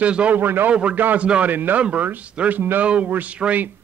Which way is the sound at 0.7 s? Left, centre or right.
Right.